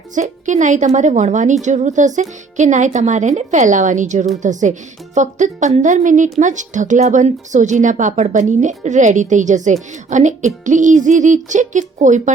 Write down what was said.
છે કે નાય તમારે વણવાની જરૂર થશે કે નાય તમારે એને ફેલાવાની જરૂર થશે. ફક્ત 15 મિનિટમાં જ ઢગલાબંધ સોજીના પાપડ બનીને રેડી થઈ જશે અને એટલી ઇઝી રીત છે કે કોઈ પણ.